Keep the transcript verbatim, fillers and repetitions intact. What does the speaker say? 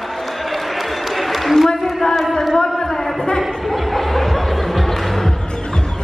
मजेदार सर, बहुत मजा आया। Thank you.